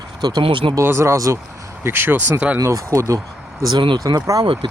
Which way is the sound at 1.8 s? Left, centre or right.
Right.